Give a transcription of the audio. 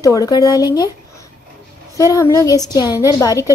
तोड़कर डालेंगे। फिर हम लोग इसके अंदर बारीक।